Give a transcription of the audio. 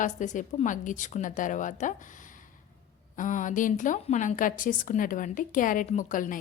కాస్తసేపు మగ్గించుకున్న తర్వాత దీంట్లో మనం కట్ చేసుకున్నటువంటి క్యారెట్ ముక్కలను.